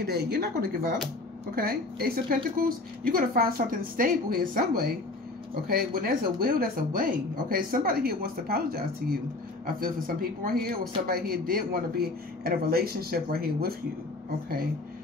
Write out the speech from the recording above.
That you're not going to give up, okay? Ace of Pentacles, you're going to find something stable here some way, okay? When there's a will, there's a way, okay? Somebody here wants to apologize to you. I feel for some people right here, or somebody here did want to be in a relationship right here with you, okay?